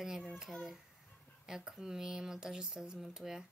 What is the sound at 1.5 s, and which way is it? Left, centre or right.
A woman's voice, centre.